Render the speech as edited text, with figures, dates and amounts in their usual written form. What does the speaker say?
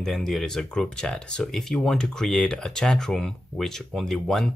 Then there is a group chat. So if you want to create a chat room which only one